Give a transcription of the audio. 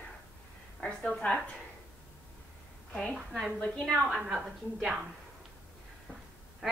Are still tucked. Okay, and I'm looking out, I'm not looking down. All